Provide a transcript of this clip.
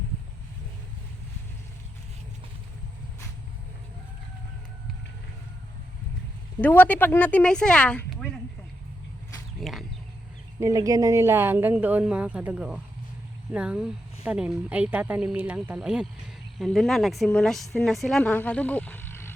Duwa ti pag natimay saya. Ayan. Nilagyan na nila hanggang doon, mga kadugo, oh, ng tanim. Ay, tatanim nilang talo. Ayan. Nandun na. Nagsimula na sila, mga kadugo.